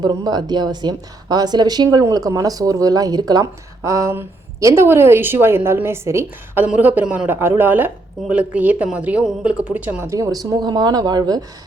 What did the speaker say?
ரொம்ப அத்தியாவசியம். சில விஷயங்கள் உங்களுக்கு மனசோர்வுலாம் இருக்கலாம். எந்த ஒரு இஷ்யூவாக இருந்தாலுமே சரி, அது முருகப்பெருமானோட அருளால் உங்களுக்கு ஏற்ற மாதிரியும் உங்களுக்கு பிடிச்ச மாதிரியும் ஒரு சுமூகமான வாழ்வு.